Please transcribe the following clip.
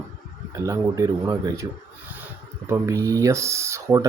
എല്ലാം കൂട്ടി ഒരു ഊണൊക്കെ കഴിച്ചു. അപ്പം VS hotel.